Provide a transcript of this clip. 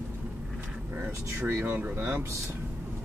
There's 300 amps.